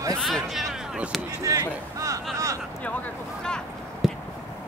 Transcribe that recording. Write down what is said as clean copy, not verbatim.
ナイス。